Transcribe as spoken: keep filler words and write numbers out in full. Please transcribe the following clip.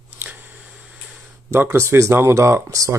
Dakle, svi znamo da svaki